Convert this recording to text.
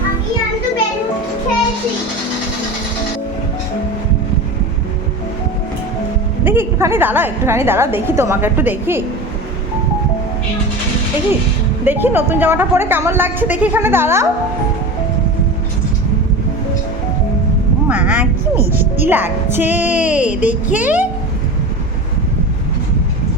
আমি তো বেলুন খেয়েছি। দেখি একটুখানি দাঁড়াও, একটুখানি দাঁড়াও, দেখি তোমাকে একটু দেখি, দেখি দেখি নতুন জামাটা পরে কেমন লাগছে, দেখি এখানে দাঁড়াও। মা কি মিষ্টি লাগছে দেখি।